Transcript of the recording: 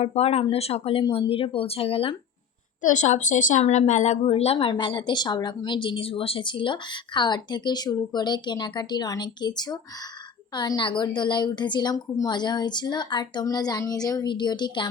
পর আমরা সকলে মন্দিরে পৌঁছে গেলাম। তো সব শেষে আমরা মেলা ঘুরলাম, আর মেলাতে সব রকমের জিনিস বসেছিল, খাবার থেকে শুরু করে কেনাকাটির অনেক কিছু। আর নাগরদোলায় উঠেছিলাম, খুব মজা হয়েছিল। আর তোমরা জানিয়ে যাও ভিডিওটি কেমন।